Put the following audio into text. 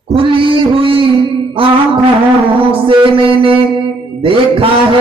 खुली हुई आंखों से मैंने देखा है।